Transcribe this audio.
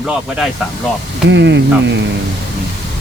รอบก็ได้สามรอบ อืม ครับ